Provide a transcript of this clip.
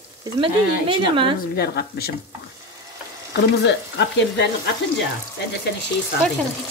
Ezme değil, menemen. Kırmızı biber katmışım. Kırmızı kapya biberini katınca ben de senin şeyi sandıydım. Bakın.